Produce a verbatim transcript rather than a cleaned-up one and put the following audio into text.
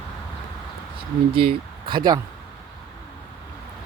지금 이제 가장.